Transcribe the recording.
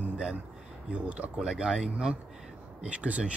Minden jót a kollégáinknak, és.